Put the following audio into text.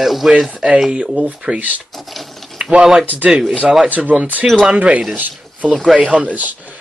With a Wolf Priest, what I like to do is I like to run 2 Land Raiders full of Grey Hunters.